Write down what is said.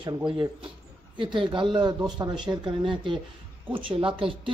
گوئی ہے۔ اتھے گل دوستاں نال شیئر کرنے کہ کچھ علاقے چ۔